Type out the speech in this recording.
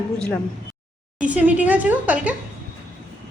বুঝলাম। কিসে মিটিং আছে গো কালকে?